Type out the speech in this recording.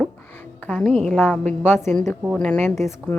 కానీ ఇలా big boss ఎందుకు నిర్ణయం తీసుకున్నారు?